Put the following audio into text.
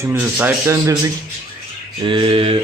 Sahiplendirdik.